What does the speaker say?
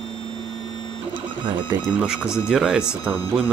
Опять немножко задирается там. Будем